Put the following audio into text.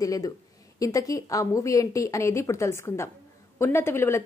తెలియదు. ఇంతకీ ఆ మూవీ ఏంటి అనేది ఇప్పుడు తెలుసుకుందాం. ఉన్నత విలువల.